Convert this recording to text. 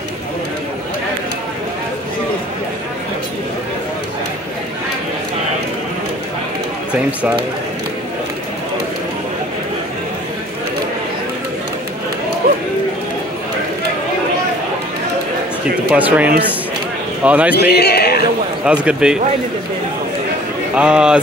Same side. Let's keep the plus frames. Oh, nice bait. That was a good bait.